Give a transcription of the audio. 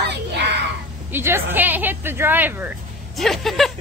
You just can't hit the driver.